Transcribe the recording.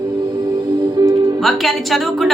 వాక్యాన్ని చదవకుండా.